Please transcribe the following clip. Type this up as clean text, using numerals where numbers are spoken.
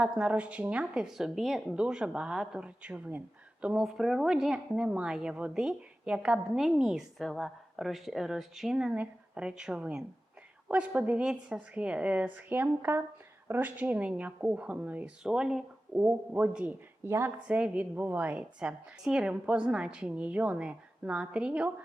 Здатна розчиняти в собі дуже багато речовин. Тому в природі немає води, яка б не містила розчинених речовин. Ось подивіться схемка розчинення кухонної солі у воді. Як це відбувається? Сірим позначені йони натрію.